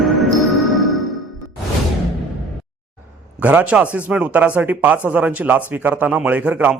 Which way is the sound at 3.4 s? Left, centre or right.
Right.